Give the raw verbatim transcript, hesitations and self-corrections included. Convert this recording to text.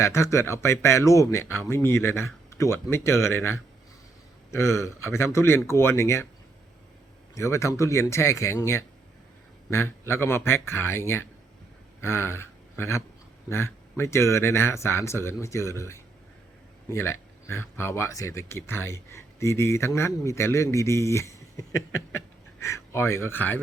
แต่ถ้าเกิดเอาไปแปรรูปเนี่ยเอาไม่มีเลยนะจวดไม่เจอเลยนะ เออ เอาไปทำทุเรียนกวนอย่างเงี้ย หรือไปทำทุเรียนแช่แข็งเงี้ย นะแล้วก็มาแพ็คขายอย่างเงี้ย อ่านะครับนะไม่เจอเลยนะฮะสารเสริญไม่เจอเลย นี่แหละนะภาวะเศรษฐกิจไทยดีๆ ทั้งนั้นมีแต่เรื่องดีๆ อ้อยก็ขาย